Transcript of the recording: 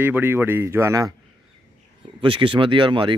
बड़ी बड़ी जो है ना खुशकिस्मती और हमारी।